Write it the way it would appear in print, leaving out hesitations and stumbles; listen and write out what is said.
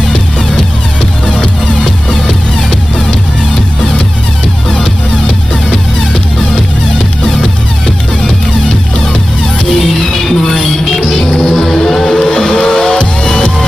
My.